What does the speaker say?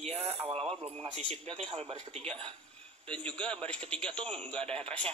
Dia awal-awal belum ngasih seatbelt nih sampai baris ketiga. Dan juga baris ketiga tuh nggak ada headrestnya.